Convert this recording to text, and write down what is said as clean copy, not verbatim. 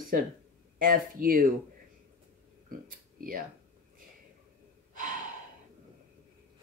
Said F you. Yeah.